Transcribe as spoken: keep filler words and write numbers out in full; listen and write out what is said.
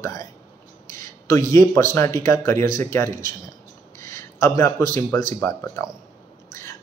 है। तो ये पर्सनालिटी का करियर से क्या रिलेशन है? अब मैं आपको सिंपल सी बात बताऊं।